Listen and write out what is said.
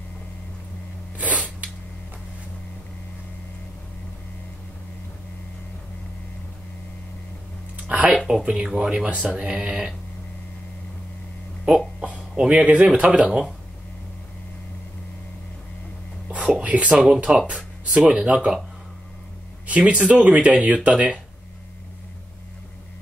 はい、オープニング終わりましたね。お土産全部食べたの？お、ヘキサゴンタープ。すごいね、なんか、秘密道具みたいに言ったね。